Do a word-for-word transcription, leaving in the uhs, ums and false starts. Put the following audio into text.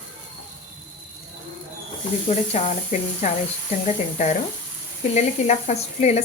ఇది కూడా చాలా పిల్లలు చాలా ఇష్టంగా తింటారు. పిల్లలకి ఇలా ఫస్ట్లో ఇలా.